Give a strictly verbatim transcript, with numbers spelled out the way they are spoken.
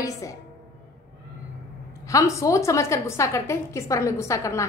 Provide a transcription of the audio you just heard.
है। हम सोच समझकर गुस्सा करते हैं किस पर हमें गुस्सा करना।